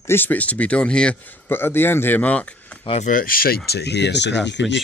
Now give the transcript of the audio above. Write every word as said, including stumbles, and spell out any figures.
This bit's to be done here, but at the end here, Mark, I've uh, shaped it here so that you can, you